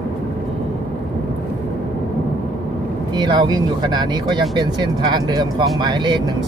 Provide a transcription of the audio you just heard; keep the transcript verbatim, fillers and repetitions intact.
ที่เราวิ่งอยู่ขณะนี้ก็ยังเป็นเส้นทางเดิมของหมายเลขหนึ่ง